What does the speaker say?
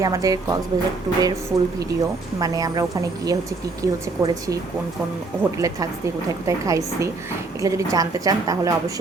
আমাদের কক্সবাজার ট্যুরের full video, মানে আমরা ওখানে গিয়ে হচ্ছে কী কী হচ্ছে করেছি, কোন কোন হোটেলে থাকছি, কোথায় কোথায় খাইছি, এগুলো যদি জানতে চান তাহলে অবশ্যই।